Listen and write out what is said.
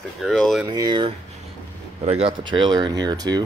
The grill in here, but I got the trailer in here too.